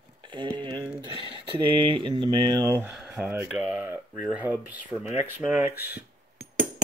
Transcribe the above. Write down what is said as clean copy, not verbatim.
And today in the mail, I got rear hubs for my X-Maxx.